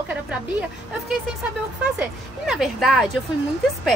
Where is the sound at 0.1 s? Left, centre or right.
Centre.